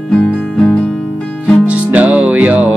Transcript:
Just know you're